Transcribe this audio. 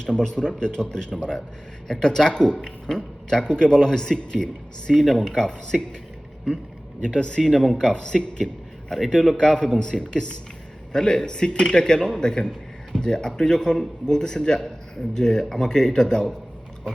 নম্বর সূরার যে 36 নম্বর আয়াত। একটা চাকু, হ্যাঁ, চাকুকে বলা হয় সিক্কিন, সিন এবং কাফ, সিক, যেটা সিন এবং কাফ, সিক্কিন, আর এটা হলো কাফ এবং সিন, কিস। তাহলে সিক্কিনটা কেন? দেখেন যে আপনি যখন বলতেছেন যে আমাকে এটা দাও,